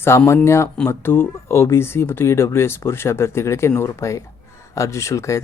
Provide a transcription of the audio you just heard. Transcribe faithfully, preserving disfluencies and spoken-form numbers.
ಸಾಮಾನ್ಯ ಮತ್ತು O B C ಮತ್ತು E W S ಪುರುಷ ಅಭ್ಯರ್ಥಿಗಳಿಗೆ ನೂರು ರೂಪಾಯಿ ಅರ್ಜಿ ಶುಲ್ಕ ಇದೆ.